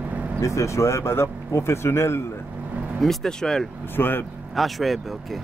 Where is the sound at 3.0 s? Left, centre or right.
Centre.